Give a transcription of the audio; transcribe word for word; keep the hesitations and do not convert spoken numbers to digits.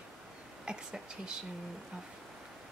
Expectation of.